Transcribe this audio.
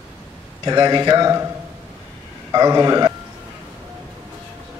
كذلك عضو.